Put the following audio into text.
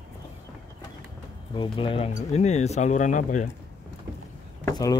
Bau belerang. Ini saluran apa ya? Saluran.